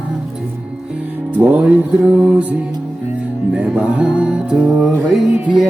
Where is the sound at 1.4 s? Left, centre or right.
Right.